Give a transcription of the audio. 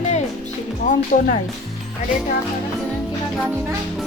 অন্ত নাই। আর এটা আপনারা চেনেন কিনা জানি না।